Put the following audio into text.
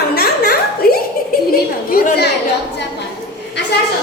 না না। আসো আসো।